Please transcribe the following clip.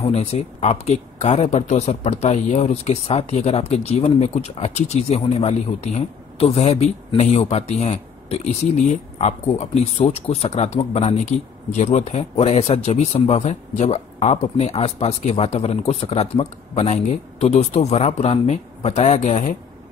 होने से आपके कार्य पर तो असर पड़ता ही है और उसके साथ ही अगर आपके जीवन में कुछ अच्छी चीजें होने वाली होती हैं तो वह भी नहीं हो पाती हैं। तो इसीलिए आपको अपनी सोच को सकारात्मक बनाने की जरूरत है और ऐसा जब ही संभव है जब आप अपने आसपास के वातावरण को सकारात्मक बनाएंगे। तो दोस्तों, वराह पुराण में बताया गया है।